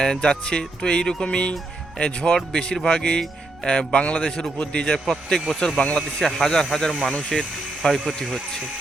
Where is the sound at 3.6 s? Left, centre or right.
Centre.